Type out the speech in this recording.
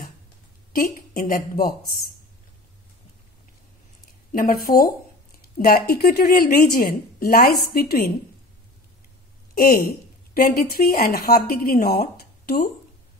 Tick in that box. Number 4. The equatorial region lies between A. 23.5 degree north to